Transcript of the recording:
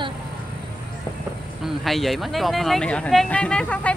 ហើយនិយាយមកជាប់ក្នុងនេះអត់ នេះសង្ស័យ។